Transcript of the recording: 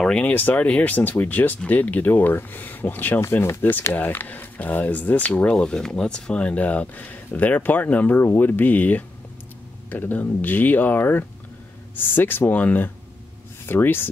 We're going to get started here since we just did Gedore. We'll jump in with this guy. Is this relevant? Let's find out. Their part number would be GR61.